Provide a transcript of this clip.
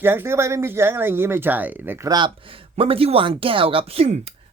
เสียงซื้อไปไม่มีเสียงอะไรอย่างงี้ไม่ใช่นะครับ มันเป็นที่วางแก้วครับ ซึ่ง